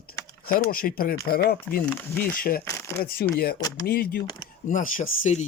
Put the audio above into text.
Хороший препарат, він більше працює від мільдю. У нас зараз сирі.